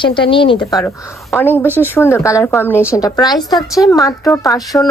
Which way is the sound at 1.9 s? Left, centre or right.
Centre.